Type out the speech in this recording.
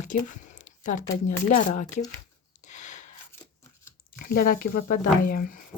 Карта дня для раків. Для раків випадає.